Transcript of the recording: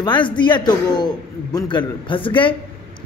Advance दिया तो वो बुनकर फंस गए।